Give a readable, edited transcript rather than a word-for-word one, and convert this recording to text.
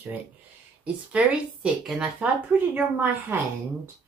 To it. It's very thick, and if I put it on my hand,